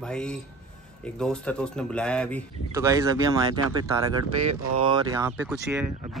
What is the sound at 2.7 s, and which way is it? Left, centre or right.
Speech, centre.